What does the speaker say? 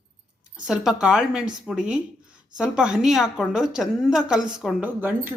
ಸ್ವಲ್ಪ ಕಾಳು ಮೆಣಸು ಪುಡಿ, ಸ್ವಲ್ಪ ಹನಿ ಹಾಕ್ಕೊಂಡು ಚೆಂದ ಕಲಿಸ್ಕೊಂಡು ಗಂಟ್ಲು.